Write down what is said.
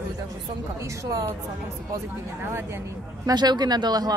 Takže slnko vyšlo, celkom sú pozitívne naladení. Máš Eugena dole hlavu.